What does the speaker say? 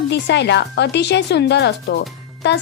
दिसायला अतिशय सुंदर असतो.